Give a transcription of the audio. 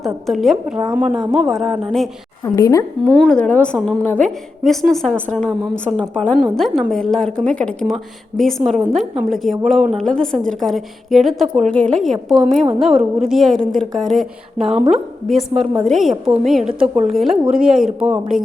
தத்துல்யம் ராமநாம வரானனே அப்படின்னு 3 தடவை சொன்னோம்னாவே விஷ்ணு சகஸ்ரநாமம் சொன்ன பலன் வந்து நம்ம எல்லாருக்குமே கிடைக்குமா. பீஷ்மர் வந்து நம்மளுக்கு எவ்வளோ நல்லது செஞ்சுருக்காரு. எடுத்த கொள்கையில் எப்போவுமே வந்து அவர் உறுதியாக இருந்திருக்காரு. நாமளும் பீஷ்மர் மாதிரியே எப்போவுமே எடுத்த கொள்கையில் உறுதியாக இருப்போம் அப்படிங்கிற.